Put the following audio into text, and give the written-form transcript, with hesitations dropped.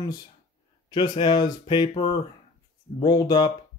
Just as paper rolled up.